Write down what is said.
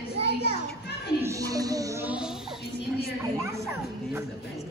How many boys and girls in India?